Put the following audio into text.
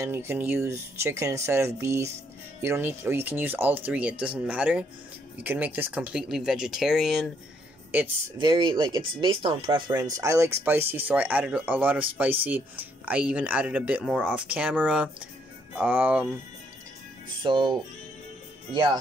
You can use chicken instead of beef. You don't need, or you can use all three, it doesn't matter. You can make this completely vegetarian. It's very, like, it's based on preference. I like spicy, so I added a lot of spicy. I even added a bit more off camera. So yeah.